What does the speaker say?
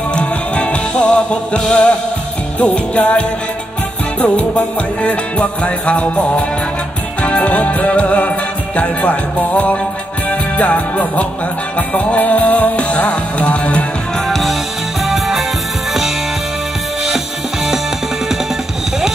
พอพบเธอ ถูกใจ รู้บ้างไหมว่าใครเขาบอก โอ้เธอ ใจฝ่ายปอง อยากร่วมห้องกับน้องนางไกล